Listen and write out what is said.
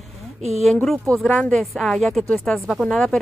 Y en grupos grandes, ya que tú estás vacunada, pero